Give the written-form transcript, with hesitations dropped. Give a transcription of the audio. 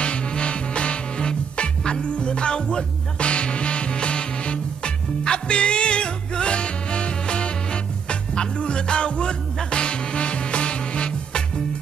I knew that I would not. I feel good. I knew that I would not.